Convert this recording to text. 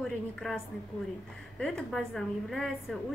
Корень и красный корень. Этот бальзам является